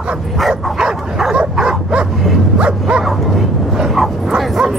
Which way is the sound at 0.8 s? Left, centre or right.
Centre.